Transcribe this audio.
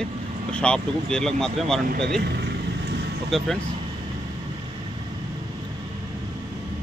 షాప్కు గేర్లకు మాత్రమే వారంటీ ఉంటుంది. Okay friends.